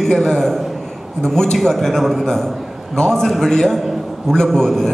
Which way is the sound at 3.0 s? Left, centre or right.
Centre.